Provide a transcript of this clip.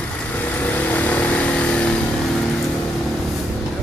(no speech)